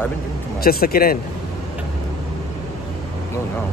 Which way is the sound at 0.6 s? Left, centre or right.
Left.